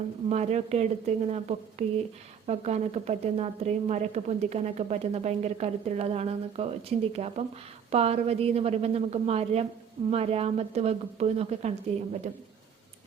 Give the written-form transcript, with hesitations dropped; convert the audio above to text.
മരമൊക്കെ എടുത്ത് ഇങ്ങനെ പൊക്കി വെക്കാനൊക്കെ പറ്റുന്ന, അത്രയും മരമൊക്കെ പൊന്തിക്കാനൊക്കെ പറ്റുന്ന ഭയങ്കര കരുത്തുള്ളതാണെന്നൊക്കെ ചിന്തിക്കുക. അപ്പം പാർവതി എന്ന് പറയുമ്പോൾ നമുക്ക് മരാമത്ത് വകുപ്പ് എന്നൊക്കെ കണക്ട് ചെയ്യാൻ പറ്റും.